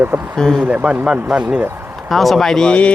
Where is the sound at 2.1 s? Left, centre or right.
Centre.